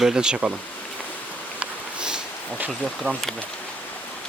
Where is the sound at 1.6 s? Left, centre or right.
Centre.